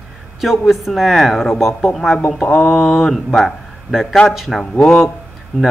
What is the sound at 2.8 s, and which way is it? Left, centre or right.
Speech, centre.